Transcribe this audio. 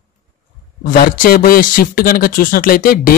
Work చేయబోయే shift కనుక చూసినట్లయితే డే.